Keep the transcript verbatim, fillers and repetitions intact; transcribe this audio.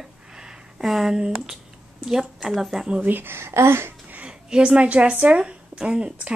And yep, I love that movie. Uh, here's my dresser, and it's kind